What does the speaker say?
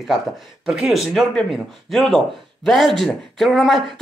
Carta, perché io il signor Biamino glielo do vergine, che non ha mai.